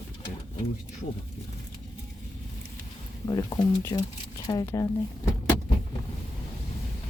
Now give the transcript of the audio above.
어우, 추워 밖에. 우리 공주 잘 자네.